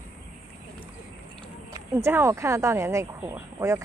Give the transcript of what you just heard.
你这样我看得到你的内裤，我又。